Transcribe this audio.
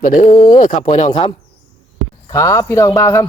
มาเด้อครับพ่อน้องครับ ครับพี่น้องบ้าวครับ